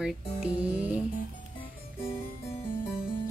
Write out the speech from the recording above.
40.